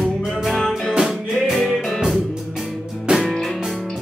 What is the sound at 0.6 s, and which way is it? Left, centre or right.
Music, centre.